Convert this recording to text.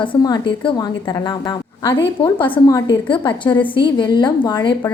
பசுமாட்டிற்கு வாங்கி தரலாம். அதேபோல் பசுமாட்டிற்கு பச்சரிசி, வெல்லம், வாழைப்பழம்.